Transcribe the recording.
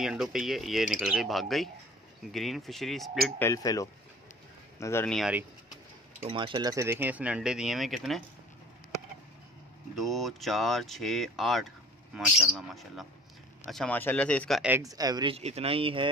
अंडों पे ये निकल गई, भाग गई। Green fischeri split pale fallow नज़र नहीं आ रही। तो माशाल्लाह से देखें इसने अंडे दिए हुए कितने, 2 4 6 8, माशाल्लाह माशाल्लाह। अच्छा माशाल्लाह से इसका एग्स एवरेज इतना ही है।